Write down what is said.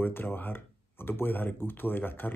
Poder trabajar, no te puedes dar el gusto de gastar.